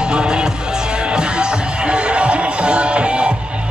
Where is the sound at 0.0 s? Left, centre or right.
Centre.